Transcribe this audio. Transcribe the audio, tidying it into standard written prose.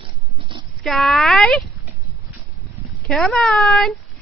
Sky! Come on!